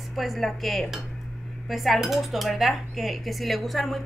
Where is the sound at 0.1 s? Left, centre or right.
Centre.